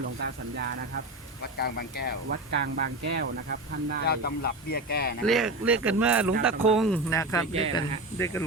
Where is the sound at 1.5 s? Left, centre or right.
Left.